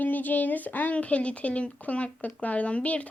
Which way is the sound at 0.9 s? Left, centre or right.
Left.